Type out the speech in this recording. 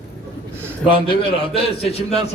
Randevu herhalde seçimden.